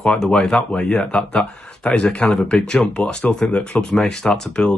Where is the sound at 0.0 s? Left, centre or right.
Centre.